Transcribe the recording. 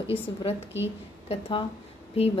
इस व्रत की कथा भी।